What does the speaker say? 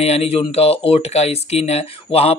यानी जो उनका ओठ का स्किन है वहाँ।